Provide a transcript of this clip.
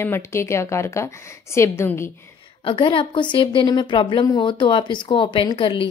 मटके के आकार का शेप दूंगी। अगर आपको शेप देने में प्रॉब्लम हो तो आप इसको ओपन कर लीजिए।